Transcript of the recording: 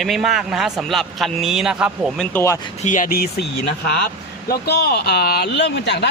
ไม่มากนะฮะสำหรับคันนี้นะครับผมเป็นตัว TRD 4นะครับ แล้วก็เริ่มกันจากด้าน